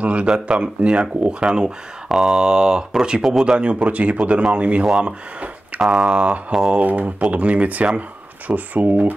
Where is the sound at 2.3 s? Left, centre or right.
Centre.